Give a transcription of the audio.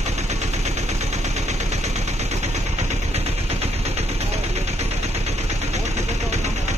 (no speech)